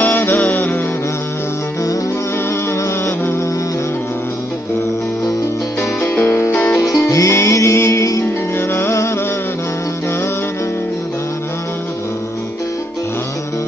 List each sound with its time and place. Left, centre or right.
0.0 s music: left
6.1 s music: left
6.7 s music: left
8.5 s music: left